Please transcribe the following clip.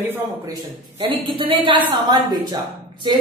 From operation, यानी कितने का सामान बेचा। सेल्स।